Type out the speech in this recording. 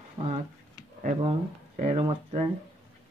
5 এবং 4 মাত্রায়।